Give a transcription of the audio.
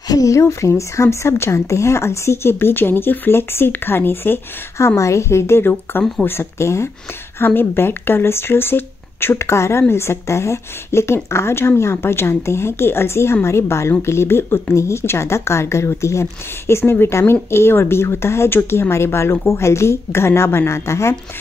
Hello friends, हम सब जानते हैं अलसी के बीज यानी कि फ्लैक्ससीड खाने से हमारे हृदय रोग कम हो सकते हैं, हमें बैड कोलेस्ट्रॉल से छुटकारा मिल सकता है। लेकिन आज हम यहाँ पर जानते हैं कि अलसी हमारे बालों के लिए भी उतनी ही ज़्यादा कारगर होती है। इसमें विटामिन ए और बी होता है जो कि हमारे बालों को हेल्दी घना बनाता है।